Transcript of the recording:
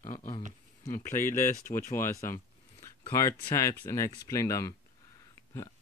playlist, which was card types, and I explained.